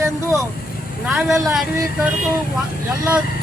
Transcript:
ಎಂದು ನಾವೆಲ್ಲ ಅಡವಿ ಕಡಿದು ಎಲ್ಲ.